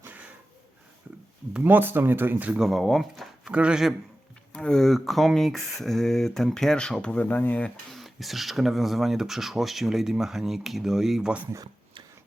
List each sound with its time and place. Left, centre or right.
0.0 s a sound: right
1.6 s speech: right
2.5 s speech: centre
3.5 s a man's voice: centre
4.5 s speech: centre
7.9 s speech: centre